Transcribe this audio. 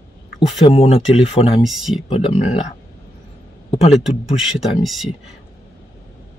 Ou fè m wè w nan telefòn a misye pandan m la. Ou pale tout bullshit a misye.